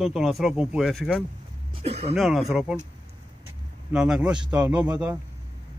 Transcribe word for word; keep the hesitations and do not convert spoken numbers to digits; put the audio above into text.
Των ανθρώπων που έφυγαν, των νέων ανθρώπων, να αναγνώσει τα ονόματα.